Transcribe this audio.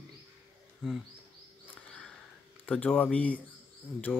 तो जो अभी जो।